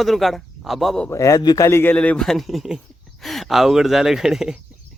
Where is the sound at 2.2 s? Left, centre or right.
Centre.